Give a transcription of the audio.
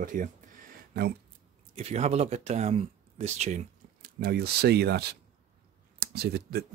Here. Now, if you have a look at this chain, now you'll see that, see the